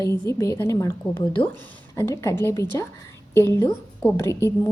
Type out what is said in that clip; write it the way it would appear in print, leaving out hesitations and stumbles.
Easy, ಬೇಗನೆ ಮಾಡ್ಕೋಬೋದು. ಅಂದರೆ ಕಡಲೆ ಬೀಜ, ಎಳ್ಳು, ಕೊಬ್ಬರಿ ಇದು.